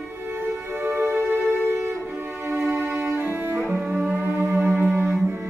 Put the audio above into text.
(no speech)